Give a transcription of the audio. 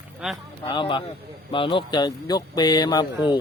อ่ะเอาบ่าวนกจะยกเปมาผูก